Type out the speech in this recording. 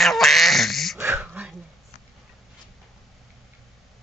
Goodness.